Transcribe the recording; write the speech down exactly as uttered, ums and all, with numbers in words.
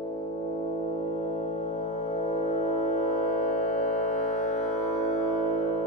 (no speech)